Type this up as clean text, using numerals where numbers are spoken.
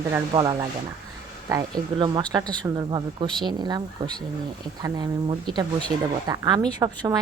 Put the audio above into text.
আর বলা লাগে না। তাই এগুলো মশলাটা সুন্দরভাবে কষিয়ে নিলাম। কষিয়ে নিয়ে এখানে আমি মুরগিটা বসিয়ে দেবো। তা আমি সবসময়।